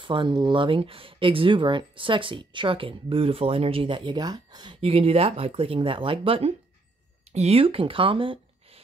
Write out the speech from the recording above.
Fun-loving, exuberant, sexy, trucking, beautiful energy that you got. You can do that by clicking that like button. You can comment.